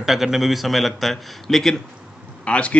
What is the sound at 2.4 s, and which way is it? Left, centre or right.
Speech, left.